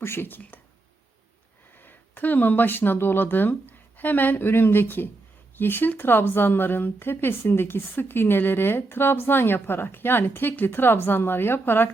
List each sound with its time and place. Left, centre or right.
0.0 s speech: left
1.7 s speech: left